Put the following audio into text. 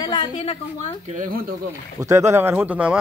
La tina con Juan. Que le den juntos, ¿cómo? Ustedes dos le van a dar juntos nada más.